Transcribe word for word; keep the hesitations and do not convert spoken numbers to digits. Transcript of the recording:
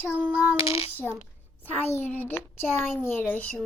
Işınlanmışım. Sen yürüdükçe aynı yere ışınlanmışım.